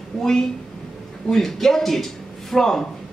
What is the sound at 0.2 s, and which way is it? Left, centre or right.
Speech, centre.